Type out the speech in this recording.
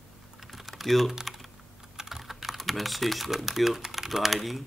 Guild message.guild.id.